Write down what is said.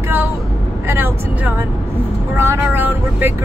Go and Elton John. We're on our own. We're big.